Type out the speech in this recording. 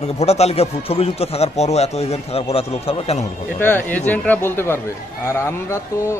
Voter তালিকা ছবিযুক্ত থাকার পরও, এত এজেন্ট থাকার পরও এত লোক থাকবে কেন হলো? এটা এজেন্টরা বলতে পারবে, আর আমরা তো।